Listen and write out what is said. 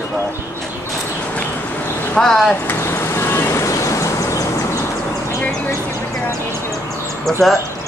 Hi. I heard you were a superhero on YouTube. What's that?